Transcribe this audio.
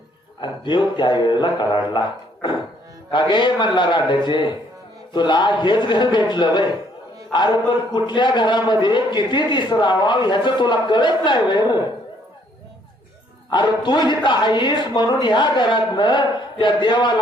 आणि देव त्या वेळेला कडाडला. का गे म्हणला रांड्याचे, तुला हेच घर भेटलं वय? अरे पण कुठल्या घरामध्ये किती दिस राहावं ह्याच तुला कळत नाही वय? अरे तू हिथं आहेस म्हणून ह्या घरातनं त्या देवाला.